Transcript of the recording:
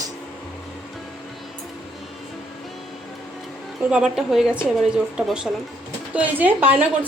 ওর বাবারটা হয়ে গেছে, এবার এই যে ওরটা বসালাম। তো এই যে বায়না করছে।